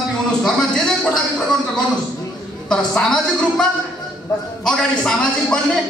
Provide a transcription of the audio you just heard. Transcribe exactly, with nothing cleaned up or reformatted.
पिउनुहोस्, घरमा जे जे कोठाभित्र गर्नुहुन्छ गर्नुहोस्, तर सामाजिक रूपमा अगाडि सामाजिक बन्ने।